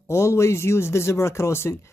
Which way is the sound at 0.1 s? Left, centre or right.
Left.